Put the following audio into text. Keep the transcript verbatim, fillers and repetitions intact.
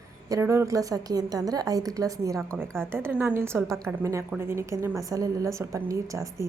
ಎರಡೂವರೆ ಗ್ಲಾಸ್ ಅಕ್ಕಿ ಅಂತಂದರೆ ಐದು ಗ್ಲಾಸ್ ನೀರು ಹಾಕ್ಕೋಬೇಕಾಗತ್ತೆ. ಆದರೆ ನಾನಿಲ್ಲಿ ಸ್ವಲ್ಪ ಕಡಿಮೆನೇ ಹಾಕ್ಕೊಂಡಿದ್ದೀನಿ, ಏಕೆಂದರೆ ಮಸಾಲೆಲೆಲ್ಲ ಸ್ವಲ್ಪ ನೀರು ಜಾಸ್ತಿ.